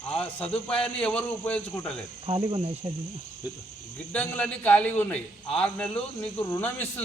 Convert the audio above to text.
ఆ సదుపాయాన్ని ఎవరు ఉపయోగించుకుంటలేరు. ఖాళీగా ఉన్నాయి షెడ్లు. గిడ్డంగులన్నీ ఖాళీగా ఉన్నాయి. 6 నెలలు నీకు రుణం ఇస్తుంది.